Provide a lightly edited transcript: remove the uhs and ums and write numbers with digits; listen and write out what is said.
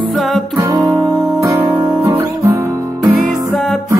Сотру и сотру.